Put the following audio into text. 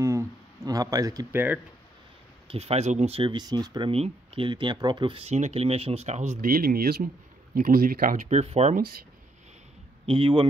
Um rapaz aqui perto que faz alguns servicinhos para mim, que ele tem a própria oficina, que ele mexe nos carros dele mesmo, inclusive carro de performance. E o